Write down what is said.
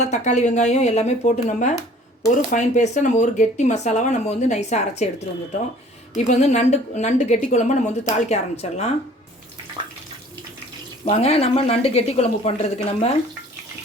தக்காளி வெங்காயம் எல்லாமே போட்டு நம்ம ஒரு ஃபைன் பேஸ்ட்டை நம்ம ஒரு கெட்டி மசாலாவாக நம்ம வந்து நைஸாக அரைச்சி எடுத்துகிட்டு வந்துட்டோம். இப்போ வந்து நண்டு கெட்டி குழம்பு நம்ம வந்து தாளிக்க ஆரம்பிச்சிடலாம். வாங்க, நம்ம நண்டு கெட்டி குழம்பு பண்ணுறதுக்கு நம்ம